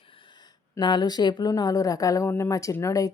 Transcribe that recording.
నాలుగు షేపులు నాలుగు రకాలుగా ఉన్నాయి. మా చిన్నోడైతే.